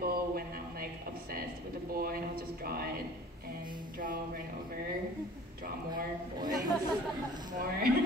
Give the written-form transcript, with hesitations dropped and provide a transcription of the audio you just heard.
When I'm like obsessed with a boy, I'll just draw it and draw over and over, draw more boys, more.